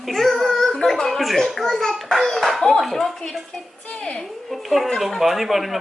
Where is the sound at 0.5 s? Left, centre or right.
Centre.